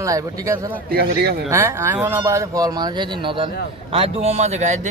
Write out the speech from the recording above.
Laibo, thík asé na? Thík asé, thík asé. Há, añí hono baade fol manúic edin no zani. Añí dumor mazé gai de.